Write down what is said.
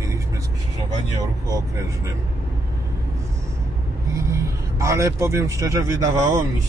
Mieliśmy skrzyżowanie o ruchu okrężnym. Ale powiem szczerze, wydawało mi